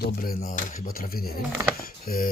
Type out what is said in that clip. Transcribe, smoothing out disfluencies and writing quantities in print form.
Dobre na chyba trawienie, nie?